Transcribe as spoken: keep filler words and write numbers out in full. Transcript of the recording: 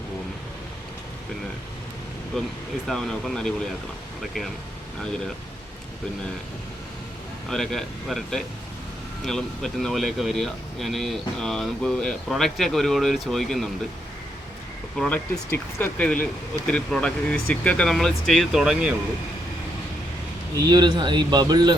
പോകുന്നു. പിന്നെ ഇപ്പം ഈ സ്ഥാപനമൊക്കെ ഒന്ന് അടിപൊളിയാക്കണം, അതൊക്കെയാണ് ആഗ്രഹം. പിന്നെ അവരൊക്കെ വരട്ടെ, നിങ്ങളും പറ്റുന്ന പോലെയൊക്കെ വരിക. ഞാൻ നമുക്ക് പ്രൊഡക്റ്റൊക്കെ ഒരുപാട് പേര് ചോദിക്കുന്നുണ്ട്. പ്രൊഡക്റ്റ് സ്റ്റിക്കൊക്കെ ഇതിൽ ഒത്തിരി പ്രൊഡക്റ്റ്, ഈ സ്റ്റിക്കൊക്കെ നമ്മൾ ചെയ്ത് തുടങ്ങിയേ ഉള്ളൂ. ഈ ഒരു സ- ഈ ബബിളിൽ.